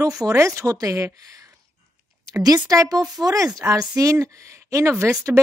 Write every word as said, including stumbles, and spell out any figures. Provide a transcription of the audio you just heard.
Forest होते हैं। This type of forest are seen in West.